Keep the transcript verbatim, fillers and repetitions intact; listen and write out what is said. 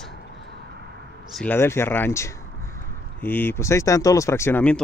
Philadelphia Ranch. Y pues ahí están todos los fraccionamientos.